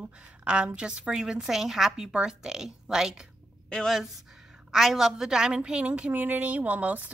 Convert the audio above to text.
Just for even saying happy birthday. Like, it was, I love the diamond painting community. Well, most